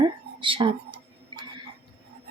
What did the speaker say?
7।